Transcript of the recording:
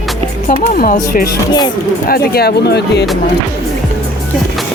Tamam mı alışverişimiz? Yes. Hadi gel bunu ödeyelim artık.